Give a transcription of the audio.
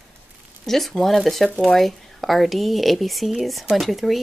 Just one of the Chef Boyardee ABCs, 1, 2, 3.